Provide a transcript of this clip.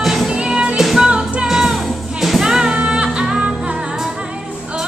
Nearly broke down and died.